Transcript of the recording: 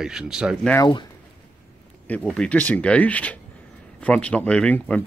So now it will be disengaged, front's not moving. When